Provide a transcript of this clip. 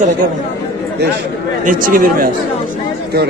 Aka buni? 5. Nechiga bermayapsiz? 4.